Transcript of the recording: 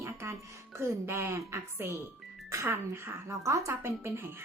อาการผื่นแดงอักเสบคันค่ะ เราก็จะเป็นหาย